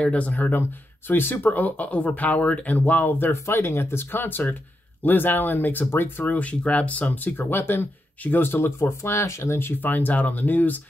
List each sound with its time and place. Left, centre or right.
0.0 s speech: left
0.6 s speech: left
3.4 s speech: left
6.4 s speech: left
8.8 s speech: left
9.8 s speech: left